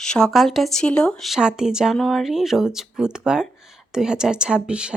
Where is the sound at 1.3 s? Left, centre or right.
Centre.